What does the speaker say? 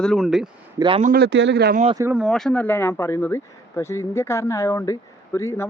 ഗ്രാമങ്ങളിലെത്തിയാൽ ഗ്രാമവാസികൾ മോശം എന്നല്ല ഞാൻ പറയുന്നത്. പക്ഷേ ഇന്ത്യക്കാരനായതുകൊണ്ട് ഒരു.